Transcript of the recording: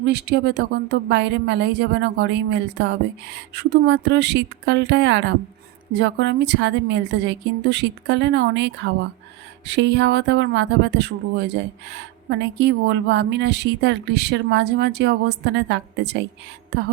বৃষ্টি হবে তখন তো বাইরে মেলাই যাবে না, ঘরেই মেলতে হবে। শুধুমাত্র শীতকালটায় আরাম, যখন আমি ছাদে মেলতে যাই। কিন্তু শীতকালে না অনেক হাওয়া, সেই হাওয়াতে আবার মাথা ব্যথা শুরু হয়ে যায়। মানে কি বলবো, আমি না শীত আর গ্রীষ্মের মাঝামাঝি অবস্থানে থাকতে চাই। তাহলে।